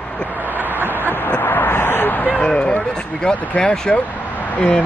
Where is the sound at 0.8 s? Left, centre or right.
Left.